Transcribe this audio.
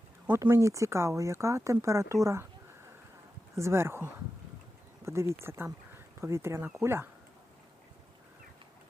От мені цікаво, яка температура зверху. Подивіться, там повітряна куля.